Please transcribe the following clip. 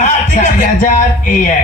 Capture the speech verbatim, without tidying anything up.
হ্যাঁ, ঠিক আছে। চার হাজার এই এক।